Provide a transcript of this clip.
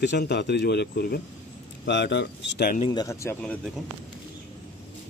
চান তাড়াতাড়ি যোগাযোগ করবেন। পায়রাটার স্ট্যান্ডিং দেখাচ্ছে আপনাদের, দেখুন।